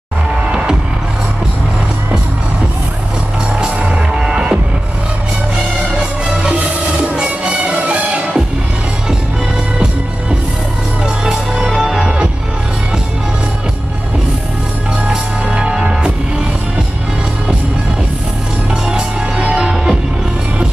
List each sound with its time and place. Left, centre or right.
3.8 s music: centre
7.2 s music: right
11.2 s music: centre
15.0 s music: centre
19.3 s music: right